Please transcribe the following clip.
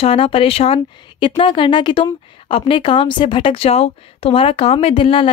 परेशान इतना करना कि तुम अपने काम से भटक जाओ, तुम्हारा काम में दिल ना।